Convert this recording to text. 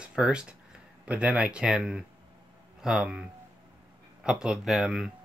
First, but then I can upload them.